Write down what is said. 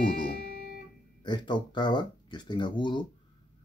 Esta octava que está en agudo.